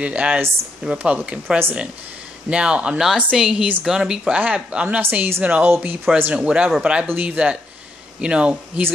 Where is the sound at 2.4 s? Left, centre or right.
Centre.